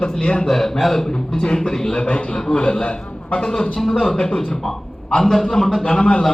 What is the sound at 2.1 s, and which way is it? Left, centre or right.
Speech, left.